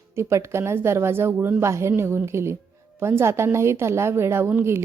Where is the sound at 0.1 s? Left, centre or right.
Right.